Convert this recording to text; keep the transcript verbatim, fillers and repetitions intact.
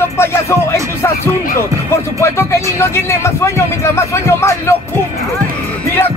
Payaso en tus asuntos. Por supuesto que el niño tiene más sueño, mientras más sueño más lo cumplo. Mira.